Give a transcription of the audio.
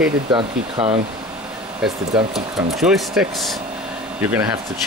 Donkey Kong has the Donkey Kong joysticks. You're going to have to